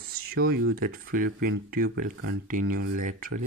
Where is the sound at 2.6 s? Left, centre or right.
Right.